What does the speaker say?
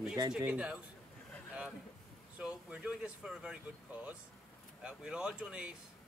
He's chickened out. So we're doing this for a very good cause. We'll all donate.